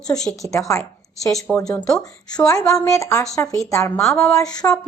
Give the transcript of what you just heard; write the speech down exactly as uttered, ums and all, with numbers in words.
উচ্চশিক্ষিত হয়। শেষ পর্যন্ত শোয়েব আহমেদ আশরাফি তার মা বাবার স্বপ্ন।